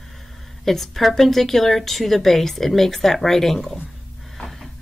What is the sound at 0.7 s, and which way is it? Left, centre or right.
A woman's voice, centre.